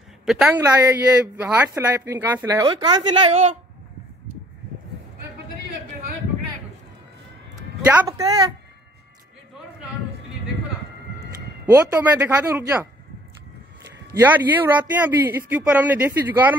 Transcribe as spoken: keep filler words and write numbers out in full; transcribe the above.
पतंग लाए, ये हाथ से लाए, अपनी कहाँ से लाए? ओए कहाँ से लाए हो? क्या पकड़े वो तो मैं दिखा दूं, रुक जा यार। ये उड़ाते हैं अभी, इसके ऊपर हमने देसी जुगाड़।